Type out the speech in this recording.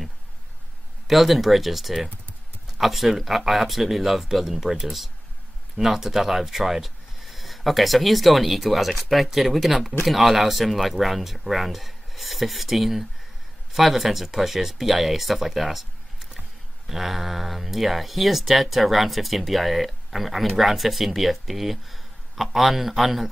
Building bridges too. Absolutely, I absolutely love building bridges. Not that I've tried. Okay, so he's going eco as expected. We can all house him like round 15. 5 offensive pushes, BIA, stuff like that. Yeah, he is dead to round 15 BIA. I mean round 15 BFB. On.